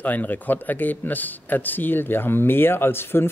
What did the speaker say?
Ein Rekordergebnis erzielt. Wir haben mehr als